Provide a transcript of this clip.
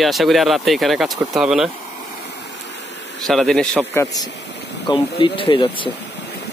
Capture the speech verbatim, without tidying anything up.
আশা করি আর রাতে এখানে কাজ করতে হবে না, সারাদিনের সব কাজ কমপ্লিট হয়ে যাচ্ছে।